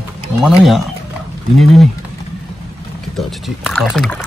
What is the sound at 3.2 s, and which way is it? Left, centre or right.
Speech, centre.